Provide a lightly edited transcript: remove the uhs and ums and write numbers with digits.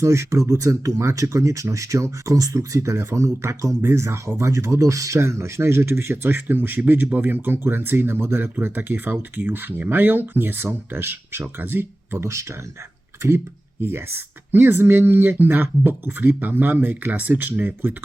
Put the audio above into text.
Producent tłumaczy koniecznością konstrukcji telefonu taką, by zachować wodoszczelność. No i rzeczywiście coś w tym musi być, bowiem konkurencyjne modele, które takiej fałdki już nie mają, nie są też przy okazji wodoszczelne. Flip jest. Niezmiennie na boku flipa mamy klasyczny płytkowy.